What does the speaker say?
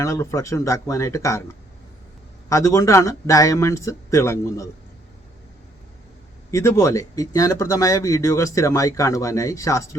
Reflection ഉണ്ടാക്കുവാനായിട്ട് കാരണം. അതുകൊണ്ടാണ് diamonds തിളങ്ങുന്നത്. ഇതുപോലെ വിജ്ഞാനപ്രദമായ വീഡിയോകൾ സ്ഥിരമായി കാണുവാനായി ശാസ്ത്ര.